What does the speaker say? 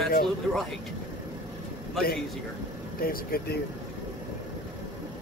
Absolutely right. Much easier. Dave's a good dude.